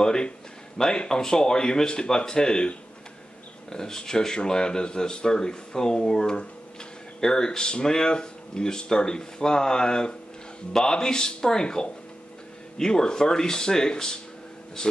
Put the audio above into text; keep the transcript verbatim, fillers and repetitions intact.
Buddy. Mate, I'm sorry, you missed it by two. This Cheshire Lad is this thirty-four. Eric Smith, you thirty-five. Bobby Sprinkle, you were thirty-six. So